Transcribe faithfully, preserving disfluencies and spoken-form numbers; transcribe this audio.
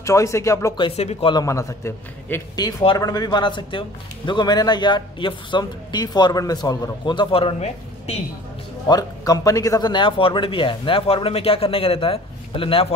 Choice है कि आप लोग कैसे भी कॉलम बना सकते हो। एक टी फॉर्मेट में भी बना सकते हो। देखो मैंने ना या ये सम टी फॉर्मेट में सॉल्व करो। कौन सा फॉर्मेट में? टी। और कंपनी के हिसाब से नया फॉर्मेट भी है। नया फॉर्मेट में क्या करने का रहता है, पहले नया।